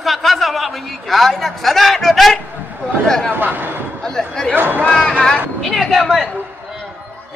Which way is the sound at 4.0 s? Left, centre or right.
Centre.